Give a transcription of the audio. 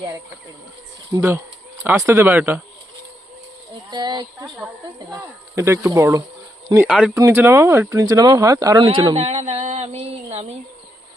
আরেকটা পেরে নিচ্ছি। দাও, আসতে দেবা এটা। এটা একটু শক্ত আছে না? এটা একটু বড়। আর একটু নিচে নামাও, আর একটু নিচে নামাও, হাত আরো নিচে নামাও। দাঁড়া দাঁড়া, আমি নামি।